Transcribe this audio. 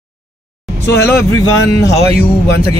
So hello everyone, how are you once again?